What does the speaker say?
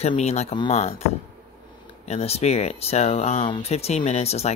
Could mean like a month in the spirit. So 15 minutes is like